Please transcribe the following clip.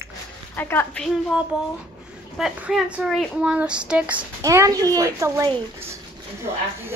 I got ping ball ball, but Prancer ate one of the sticks and he ate the legs. Until after you.